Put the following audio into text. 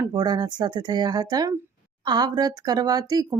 ભોળાનાથ સાથે થયા હતા. આ વ્રત કરવાથી.